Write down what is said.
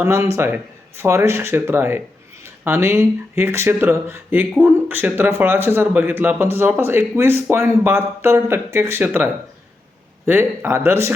वनांचं आहे, फॉरेस्ट क्षेत्र आहे. आणि हे क्षेत्र एकूण क्षेत्रफळाचे जर बघितलं आपण तर जवळपास 21.72% क्षेत्र आहे. हे आदर्श.